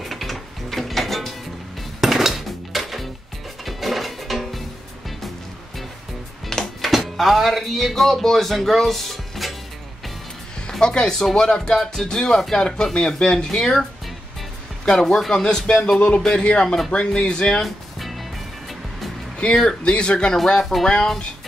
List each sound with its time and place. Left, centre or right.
0.0 s mechanisms: centre
2.0 s music: centre
6.6 s speech: centre
10.8 s speech: centre
11.8 s speech: centre
12.1 s speech: centre
14.9 s speech: centre
16.9 s speech: left
17.6 s music: centre
19.3 s speech: centre